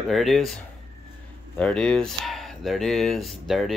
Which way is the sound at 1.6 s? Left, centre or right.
Centre.